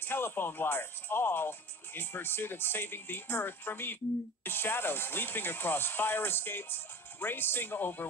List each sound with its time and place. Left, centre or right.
0.0 s speech: left